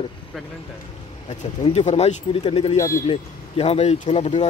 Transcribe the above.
Pregnant है। अच्छा, उनकी फरमाइश पूरी करने के लिए आप निकले कि हाँ भाई छोला भटूरा।